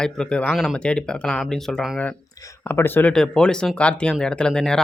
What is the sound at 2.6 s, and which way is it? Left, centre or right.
Speech, left.